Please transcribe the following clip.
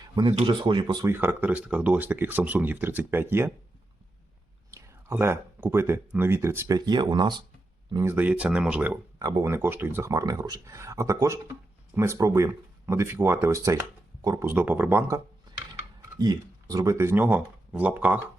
Вони дуже схожі по своїх характеристиках до ось таких Samsung 35E. Але купити нові 35E у нас, мені здається, неможливо. Або вони коштують захмарних грошей. А також ми спробуємо модифікувати ось цей корпус до павербанка і зробити з нього в лапках.